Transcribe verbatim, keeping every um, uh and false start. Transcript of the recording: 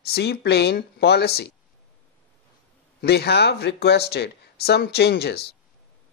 Seaplane policy. They have requested some changes.